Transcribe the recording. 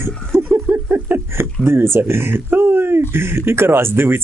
Дивіться. Ой, і карась, дивіться.